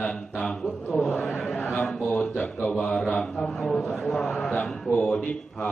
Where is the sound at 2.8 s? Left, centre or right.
Centre.